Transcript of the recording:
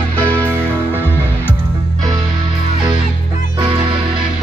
(no speech)